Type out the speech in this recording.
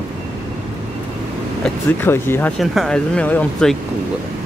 哎，只可惜他现在还是没有用这股哎。